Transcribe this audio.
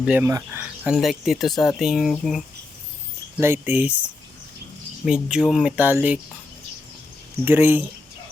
Problema. Unlike dito sa ating Lite Ace, medyo metallic gray.